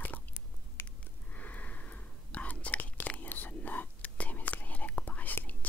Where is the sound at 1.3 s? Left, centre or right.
Centre.